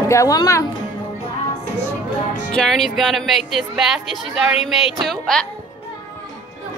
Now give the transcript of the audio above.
Got one more. Journey's gonna make this basket. She's already made two.